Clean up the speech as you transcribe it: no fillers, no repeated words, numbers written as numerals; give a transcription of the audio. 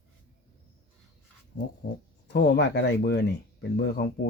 66 โทรมาก็ได้เบอร์นี่ เป็นเบอร์ของปู่